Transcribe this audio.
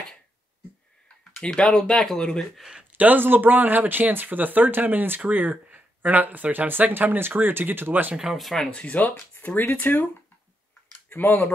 He battled back a little bit. Does LeBron have a chance for the third time in his career, or not the third time, second time in his career to get to the Western Conference Finals? He's up 3-2. Come on, LeBron.